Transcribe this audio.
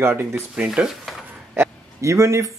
Regarding this printer, even if